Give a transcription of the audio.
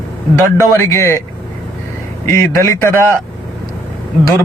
ದೊಡ್ಡವರಿಗೆ ಈ ದಲಿತರ.